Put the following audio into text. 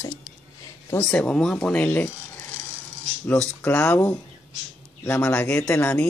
Entonces vamos a ponerle los clavos, la malagueta, el anís.